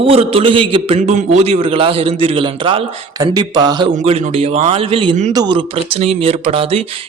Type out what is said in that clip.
ஒவ்வொரு தொழுகைக்கு பின்பும் ஓதியவர்களாக இருந்தீர்கள் என்றால் கண்டிப்பாக உங்களினுடைய வாழ்வில் எந்த ஒரு பிரச்சனையும் ஏற்படாது.